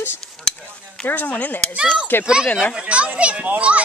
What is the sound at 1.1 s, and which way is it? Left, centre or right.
Speech, left.